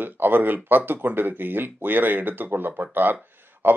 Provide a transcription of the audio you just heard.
அவர்கள் பார்த்து கொண்டிருக்கையில் உயர எடுத்துக் கொள்ளப்பட்டார்.